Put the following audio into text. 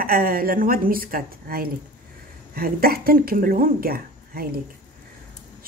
La noix de muscade. هاي لك هكذا حتى نكملهم كاع. هاي لك.